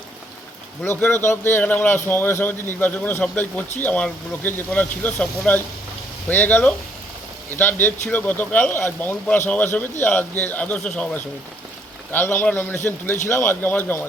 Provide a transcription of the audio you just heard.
ব্লকেরও তরফ থেকে এখানে আমরা সমবায় সমিতি নির্বাচনগুলো সবটাই করছি। আমার ব্লকে যে কটা ছিল সব কটাই হয়ে গেল। এটা ডেট ছিল গতকাল, আজ বামুনপাড়া সমবায় সমিতি আর আজকে আদর্শ সমবায় সমিতি। কাল আমরা নমিনেশন তুলেছিলাম, আজকে আমরা জমা।